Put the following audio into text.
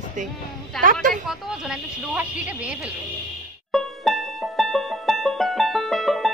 তার তো কত ওজন, একদম লোহার সিঁড়িটা ভেঙে ফেলবে।